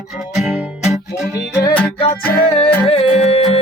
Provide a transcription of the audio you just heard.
মনিরের কাছে।